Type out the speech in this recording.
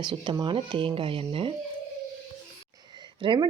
சுத்தமான தேங்காய் எண்ணெய். ரெமடி.